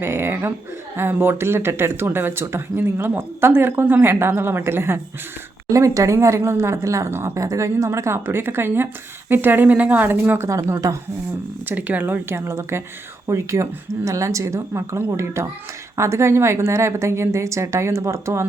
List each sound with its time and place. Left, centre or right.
0.0 s speech: right
5.6 s a woman's voice: right
10.8 s speech: right
11.6 s a woman's voice: right